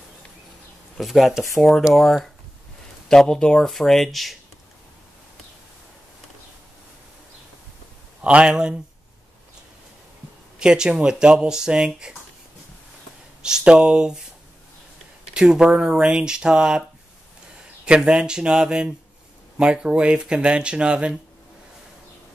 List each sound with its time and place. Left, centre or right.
0.9 s speech: centre
8.2 s speech: centre
10.6 s speech: centre
13.4 s speech: centre
15.3 s speech: centre
17.8 s speech: centre